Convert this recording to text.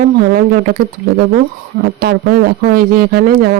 ভাবলাম যে ওটাকে তুলে দেবো। আর তারপরে দেখো এই যে এখানে জামা।